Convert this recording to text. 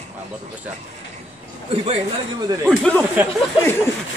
Maabot ko siya. Uy, bay, nalagyan mo din eh. Uy, ano?